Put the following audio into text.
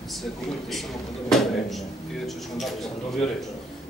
Se govorite samo kad dobijete reč. Inače ću vam dati. Sam dobio reč.